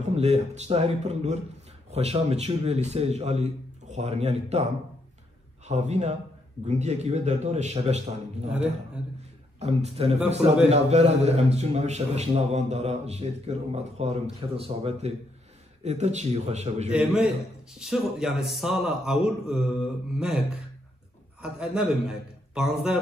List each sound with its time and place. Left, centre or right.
0.1 s a man's voice: right
5.7 s a man's voice: right
9.6 s a man's voice: right
16.9 s a man's voice: centre